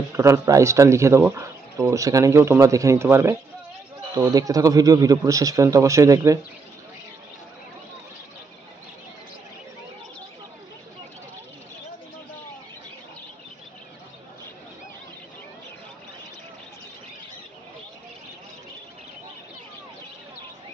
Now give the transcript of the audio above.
Total প্রাইসটা লিখে দেবো, তো সেখানে গিয়েও তোমরা দেখে নিতে পারবে। তো দেখতে থাকো ভিডিও পুরো শেষ পর্যন্ত অবশ্যই দেখবে।